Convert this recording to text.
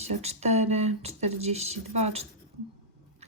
4, 42,